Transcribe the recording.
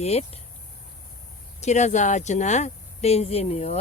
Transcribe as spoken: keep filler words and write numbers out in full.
Kiraz ağacına benzemiyor.